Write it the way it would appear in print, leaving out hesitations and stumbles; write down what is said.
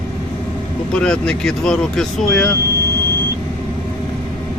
Попередники 2 роки соя.